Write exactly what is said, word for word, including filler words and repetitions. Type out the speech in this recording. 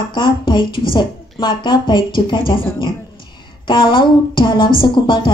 Maka baik juga, maka baik juga jasadnya. Kalau dalam segumpal.